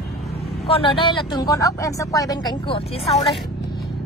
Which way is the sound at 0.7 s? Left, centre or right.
Centre.